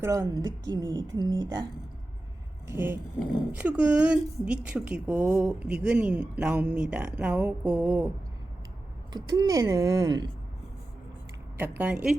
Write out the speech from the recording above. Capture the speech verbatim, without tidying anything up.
그런 느낌이 듭니다. 이렇게 축은 니축이고 니근이 나옵니다. 나오고 붙음매는 약간 일.